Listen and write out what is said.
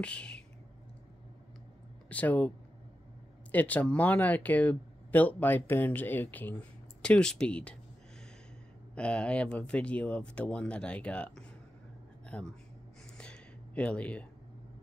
So it's a Monarch built by Burns AirKing, 2-speed. I have a video of the one that I got earlier.